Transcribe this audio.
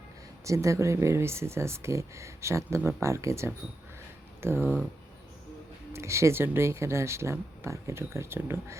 চিন্তা করে বের হয়েছি যে আজকে 7 নম্বর পার্কে যাব। তো সেজন্য এখানে আসলাম পার্কে ঢোকার জন্য।